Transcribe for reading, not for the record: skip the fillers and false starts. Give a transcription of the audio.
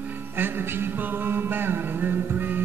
And the people bowed and prayed.